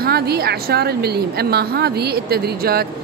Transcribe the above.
هذه أعشار المليم، أما هذه التدريجات.